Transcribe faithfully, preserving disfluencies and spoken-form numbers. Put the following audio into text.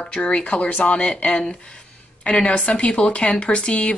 Dreary colors on it, and I don't know, some people can perceive